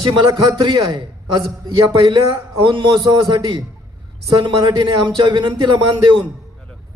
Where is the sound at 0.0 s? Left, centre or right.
Right.